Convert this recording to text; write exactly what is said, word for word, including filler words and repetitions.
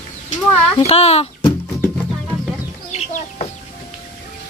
Mua. Engka.